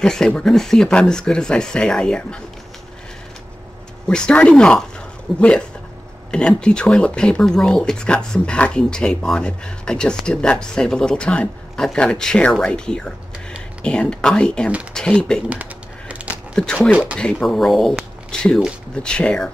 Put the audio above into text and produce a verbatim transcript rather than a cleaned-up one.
I say, we're gonna see if I'm as good as I say I am. We're starting off with an empty toilet paper roll. It's got some packing tape on it. I just did that to save a little time. I've got a chair right here, and I am taping the toilet paper roll to the chair.